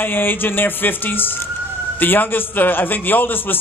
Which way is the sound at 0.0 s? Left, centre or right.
Left.